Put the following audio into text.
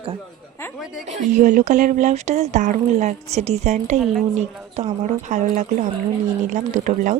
Yellow colour ব্লাউজটা দারুণ লাগছে, ডিজাইনটা ইউনিক, তো আমারও ভালো লাগলো, আমিও নিয়ে নিলাম দুটো ব্লাউজ।